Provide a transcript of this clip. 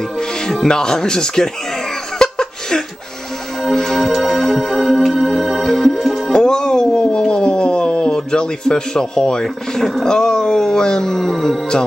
No, I'm just kidding. Whoa, whoa, whoa, whoa, whoa, whoa, jellyfish ahoy. Oh, and